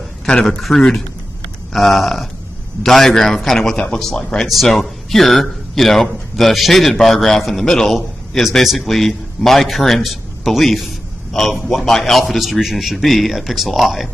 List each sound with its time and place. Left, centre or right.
0.3 s speech: centre
0.6 s a man's voice: centre
3.7 s speech: centre
4.0 s a man's voice: centre